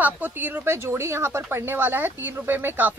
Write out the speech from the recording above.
आपको 3 रुपए जोड़ी यहाँ पर पड़ने वाला है। 3 रुपए में काफी।